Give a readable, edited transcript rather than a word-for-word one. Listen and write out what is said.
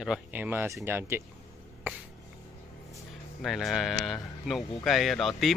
Rồi em xin chào anh chị. Này là nụ của cây đỏ tím.